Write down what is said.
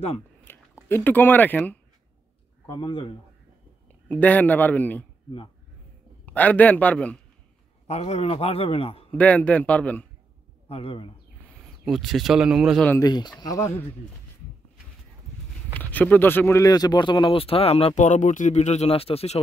দাম একটু কমায় রাখেন। কমান যাবে না। দেখেন না, পারবেন নি? না। আর দেন, পারবেন। পার যাবে না, পার যাবে না। দেন দেন, পারবেন। পার যাবে না। বুঝছি, চলেন উমরা চলেন দেখি। আবার কি? সুপ্রিয় দর্শক মণ্ডলী, হচ্ছে বর্তমান অবস্থা। আমরা পরবর্তী ভিডিওর জন্য আসতেছি।